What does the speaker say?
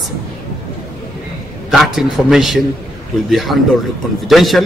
That information will be handled confidentially.